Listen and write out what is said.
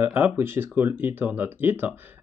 app, which is called Eat or Not Eat.